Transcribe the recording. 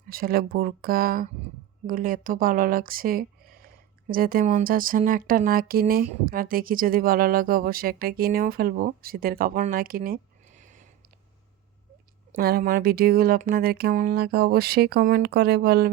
আসলে বোরকাগুলো এত ভালো লাগছে, যেতে মন চাচ্ছে না একটা না কিনে। আর দেখি যদি ভালো লাগে অবশ্যই একটা কিনেও ফেলবো, শীতের কাপড় না কিনে। আর আমার ভিডিওগুলো আপনাদের কেমন লাগে অবশ্যই কমেন্ট করে বলবেন।